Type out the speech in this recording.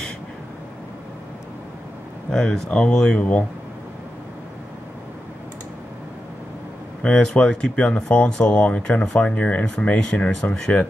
That is unbelievable. Maybe that's why they keep you on the phone so long and trying to find your information or some shit.